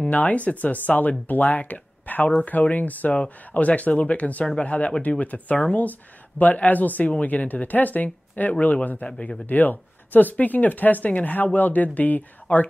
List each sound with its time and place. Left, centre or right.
0.1 s speech: left